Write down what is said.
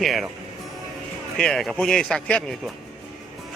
พ้ดอก แพ้กับผู้ใหญ่ซักแทนไงตัว